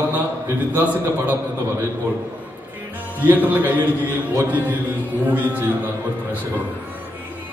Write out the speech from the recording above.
ബിപിൻദാസിന്റെ പടം എന്ന് പറയുമ്പോൾ തിയേറ്ററിൽ കൈയടിക്കുകയും OTTയിൽ കൂവുകയും ചെയ്യുന്ന ഒരു പ്രേക്ഷകരുണ്ട്.